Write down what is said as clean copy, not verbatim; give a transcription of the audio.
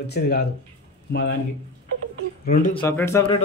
వచ్చేది కాదు మా దానికి. రెండు సపరేట్ సపరేట్.